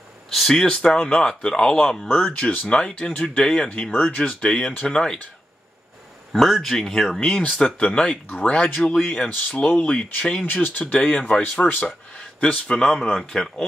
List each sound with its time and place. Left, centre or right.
0.3 s speech: centre
0.7 s speech: centre
6.3 s speech: centre
7.2 s speech: centre
9.3 s speech: left
10.4 s speech: left
12.7 s speech: centre